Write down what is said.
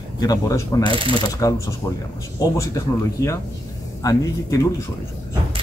Για να μπορέσουμε να έχουμε δασκάλους στα σχολεία μας. Όμως η τεχνολογία ανοίγει καινούριους ορίζοντες.